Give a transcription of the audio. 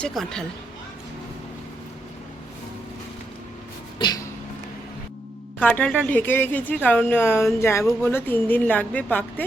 কাঁঠাল। কাঁঠালটা ঢেকে রেখেছি কারণ জামাইবাবু বললো 3 দিন লাগবে পাকতে।